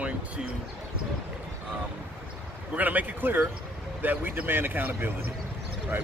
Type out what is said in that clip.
We're going to make it clear that we demand accountability, right?